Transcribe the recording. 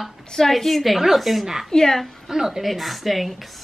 So if you, I'm not doing that. Yeah. I'm not doing that. It stinks.